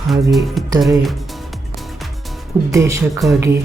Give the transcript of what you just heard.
ಹಾಗೆ ಇತರೆ ಉದ್ದೇಶಕ್ಕಾಗಿ.